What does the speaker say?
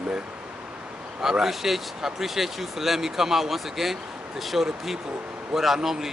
Man. I appreciate you for letting me come out once again to show the people what I normally